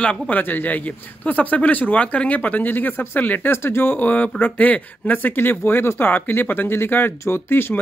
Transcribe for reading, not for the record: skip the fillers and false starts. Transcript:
आपको पता चल जाएगी। तो सबसे पहले शुरुआत करेंगे पतंजलि के सबसे लेटेस्ट जो प्रोडक्ट है नस्य के लिए, वो है दोस्तों आपके लिए पतंजलि का ज्योतिष।